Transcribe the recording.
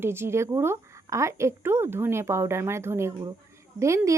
জিরে গুঁড়ো আর একটু ধনে পাউডার মানে ধনে গুঁড়ো। দেন দিয়ে।